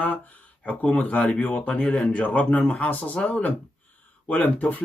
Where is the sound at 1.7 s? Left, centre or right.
Left.